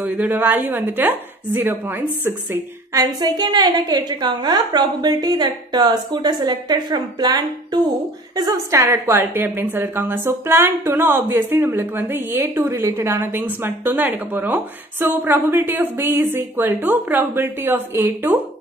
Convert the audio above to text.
இதோட வேல்யூ வந்துட்டு 0.68. அண்ட் செகண்டா என்ன கேட்டிருக்காங்க? Probability that scooter selected from plant 2 is of standard quality அப்படின்னு சொல்லியிருக்காங்க. ஸோ பிளான் 2னா ஆப்வியஸ்லி நம்மளுக்கு வந்து A2 ரிலேட்டடான திங்ஸ் மட்டும் தான் எடுக்க போறோம். So probability of B is equal to probability of A2.